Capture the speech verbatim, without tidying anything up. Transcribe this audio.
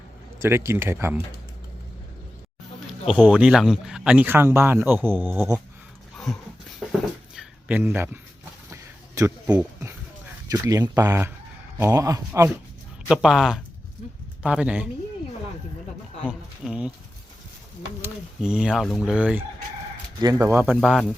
จะได้กินไข่ผำโอ้โห นี่หลัง อันนี้ข้างบ้าน โอ้โห เป็นแบบจุดปลูก จุดเลี้ยงปลา อ๋อ เอาเอาแล้วปลา ปลาไปไหน มียังมาล่างถึงเหมือนแบบน้ำตาลเนาะ อืม ลงเลย นี่เอาลงเลย เลี้ยงแบบว่าบ้านๆ